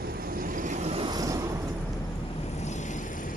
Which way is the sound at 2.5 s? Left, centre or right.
Left.